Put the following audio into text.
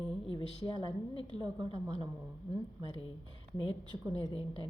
ఈ విషయాలన్నిటిలో కూడా మనము మరి నేర్చుకునేది ఏంటంటే.